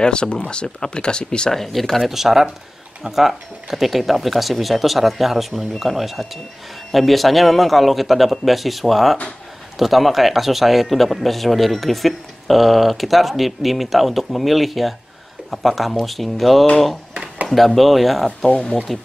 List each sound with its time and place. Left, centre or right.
0.0 s speech: left
1.5 s speech: centre
2.0 s speech: centre